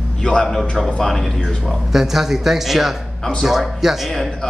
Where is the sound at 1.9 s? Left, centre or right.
Centre.